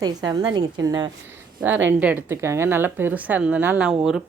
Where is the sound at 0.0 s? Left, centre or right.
Centre.